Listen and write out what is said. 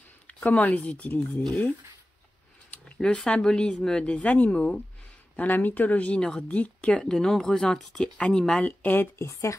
Comment les utiliser? Le symbolisme des animaux. Dans la mythologie nordique, de nombreuses entités animales aident et servent.